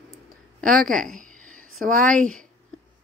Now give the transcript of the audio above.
Okay, so I